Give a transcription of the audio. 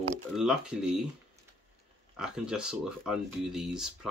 Luckily, I can just sort of undo these.